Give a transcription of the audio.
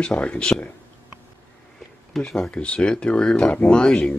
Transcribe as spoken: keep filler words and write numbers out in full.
Here's how I can see it. Here's how I can see it. They were here with Top almost. mining.